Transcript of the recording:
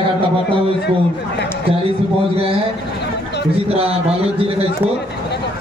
का बढ़ता हुआ स्कोर 40 में पहुंच गया है। उसी तरह बालोद जिले का स्कोर।